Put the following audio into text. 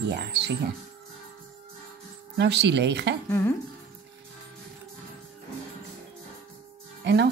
Ja, zie je. Nou is die leeg, hè? En nou.